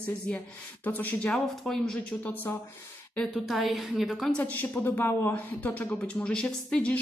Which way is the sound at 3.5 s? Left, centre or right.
Centre.